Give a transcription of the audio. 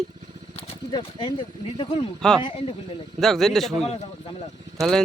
কি দেখ, এন্ডে নিতে খুলমু? হ্যাঁ। এন্ডে খুললে লাগে। দেখ যেটা সুবিধা। ঝামেলা। তাহলে।